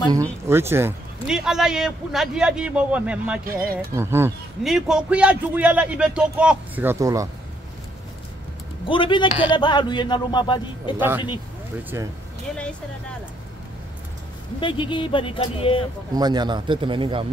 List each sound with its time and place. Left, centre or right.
0.1 s a man's voice: centre
3.4 s speech: right
3.9 s a man's voice: centre
8.8 s a man's voice: left
11.0 s speech: centre
14.6 s a man's voice: left
16.2 s speech: centre